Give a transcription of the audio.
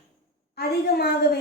அதிகமாகவே.